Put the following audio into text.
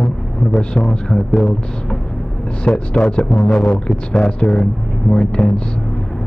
One of our songs kind of builds, the set starts at one level, gets faster and more intense.